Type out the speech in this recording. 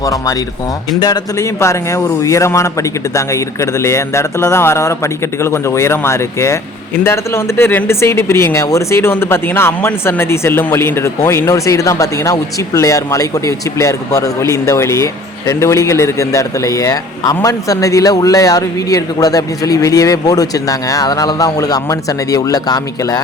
போகிற மாதிரி இருக்கும். இந்த இடத்துலையும் பாருங்க, ஒரு உயரமான படிக்கட்டு தாங்க இருக்கிறதுலையே. இந்த இடத்துல தான் வர வர படிக்கட்டுகள் கொஞ்சம் உயரமாக இருக்குது. இந்த இடத்துல வந்துட்டு ரெண்டு சைடு பிரியுங்க. ஒரு சைடு வந்து பார்த்தீங்கன்னா அம்மன் சன்னதி செல்லும் வழின்னு இருக்கும். இன்னொரு சைடு தான் பார்த்தீங்கன்னா உச்சி பிள்ளையார், மலைக்கோட்டை உச்சி பிள்ளையாருக்கு போகிறதுக்கு வழி இந்த வழி. ரெண்டு வழிகள் இருக்குது இந்த இடத்துலயே. அம்மன் சன்னதியில் உள்ள யாரும் வீடியோ எடுக்கக்கூடாது அப்படின்னு சொல்லி வெளியவே போர்டு வச்சுருந்தாங்க. அதனால தான் உங்களுக்கு அம்மன் சன்னதியை உள்ளே காமிக்கலை.